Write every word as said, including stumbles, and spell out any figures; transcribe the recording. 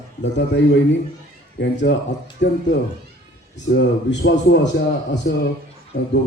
लताताई वहिनी यांचं अत्यंत स- विश्वासू अशा असं दो.